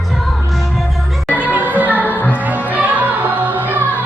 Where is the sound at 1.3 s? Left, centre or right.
Right.